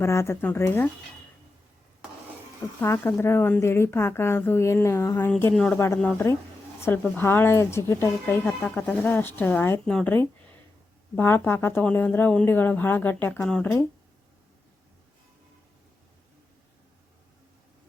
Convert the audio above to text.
ಬರತೈತೆ ನೋಡ್ರಿ. ಈಗ ಪಾಕ ಅಂದ್ರೆ ಒಂದು ಎಳೆ ಪಾಕ ಅದು ಏನು ಹಾಗೆ ನೋಡಬಾರ್ದು ನೋಡ್ರಿ. ಸ್ವಲ್ಪ ಭಾಳ ಜಿಗಿಟಾಗಿ ಕೈ ಹತ್ತಾಕತ್ತಂದ್ರೆ ಅಷ್ಟು ಆಯ್ತು ನೋಡ್ರಿ. ಭಾಳ ಪಾಕ ತೊಗೊಂಡಿವಿ ಅಂದ್ರೆ ಉಂಡೆಗಳು ಭಾಳ ಗಟ್ಟಿ ಆಕ್ಕ ನೋಡ್ರಿ.